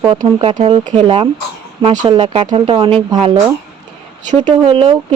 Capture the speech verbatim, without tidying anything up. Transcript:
প্রথম কাঁঠাল খেলাম। মাশাল্লাহ, কাঁঠালটা অনেক ভালো, ছোট হলেও।